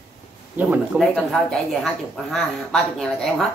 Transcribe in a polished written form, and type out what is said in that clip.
Nhưng mình cũng đây Cần Thơ chạy về 20, 30 ngàn là chạy không hết.